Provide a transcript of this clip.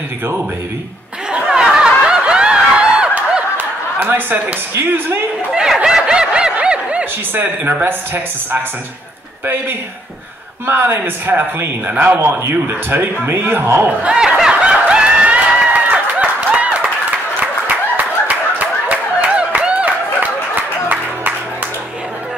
To go, baby. And I said, excuse me? She said in her best Texas accent, baby, my name is Kathleen and I want you to take me home.